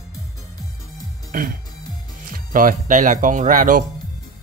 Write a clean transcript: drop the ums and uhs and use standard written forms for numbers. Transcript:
Rồi, đây là con Rado.